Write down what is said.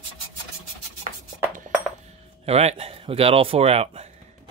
All right, we got all four out.